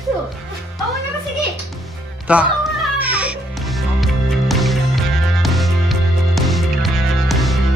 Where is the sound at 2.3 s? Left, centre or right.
Centre.